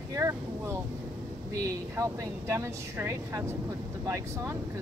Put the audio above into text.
Here who will be helping demonstrate how to put the bikes on, because